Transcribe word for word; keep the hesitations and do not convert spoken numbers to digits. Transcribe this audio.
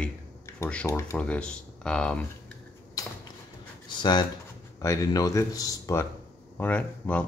For sure for this. Um, sad I didn't know this, but all right, well.